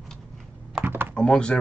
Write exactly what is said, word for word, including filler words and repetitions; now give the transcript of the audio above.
Amongst